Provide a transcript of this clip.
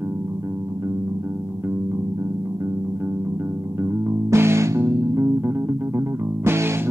(no speech)